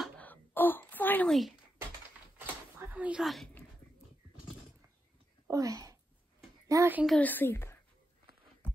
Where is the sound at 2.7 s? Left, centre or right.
Centre.